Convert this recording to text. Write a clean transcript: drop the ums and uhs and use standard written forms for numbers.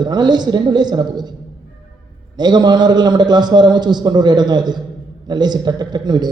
ஆனால் லேசு, ரெண்டும் லேசான பகுதி. அநேக மாணவர்கள் நம்மகிட்ட கிளாஸ் வரவங்க சூஸ் பண்ணுற ஒரு இடம் தான் இது. லேசு, டக் டக் டக்குன்னு விட.